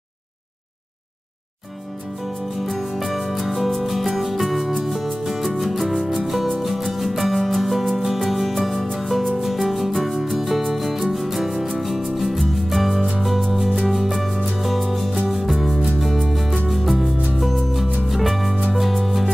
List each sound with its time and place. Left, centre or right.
2.6 s music: centre